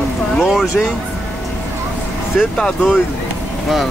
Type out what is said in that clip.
Longe, hein? Cê tá doido. Mano.